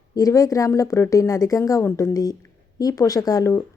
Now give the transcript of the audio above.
20 గ్రాముల ప్రోటీన్ అధికంగా ఉంటుంది. ఈ పోషకాలు.